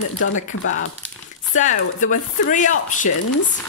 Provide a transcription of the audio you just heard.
Doner kebab. So there were three options.